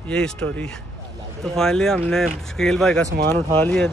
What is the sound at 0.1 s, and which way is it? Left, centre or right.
Speech, centre.